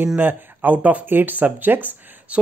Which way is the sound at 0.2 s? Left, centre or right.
Right.